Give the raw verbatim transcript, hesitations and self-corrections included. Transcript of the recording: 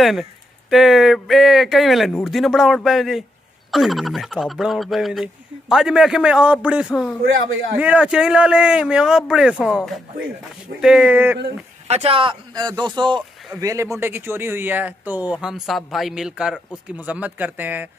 ते ए कई वेले नूरदीन बनावण पै दे, कई वेले मेहताब बनावण पै दे। अज मैं आखे मैं आप बड़े सां, मेरा चैनल है, मैं आप बड़े सां। ते अच्छा दोस्तों, वेले मुंडे की चोरी हुई है तो हम सब भाई मिलकर उसकी मजम्मत करते हैं।